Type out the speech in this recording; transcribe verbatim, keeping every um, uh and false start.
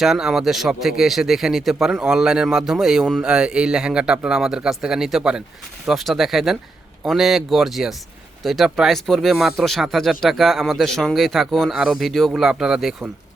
চান আমাদের শপ থেকে এসে দেখে নিতে পারেন, অনলাইনের মাধ্যমে এই এই লেহেঙ্গাটা আপনারা আমাদের কাছ থেকে নিতে পারেন। টপসটা দেখাই দেন, অনেক গর্জিয়াস। তো এটা প্রাইস পড়বে মাত্র সাত হাজার টাকা। আমাদের সঙ্গেই থাকুন, আরও ভিডিওগুলো আপনারা দেখুন।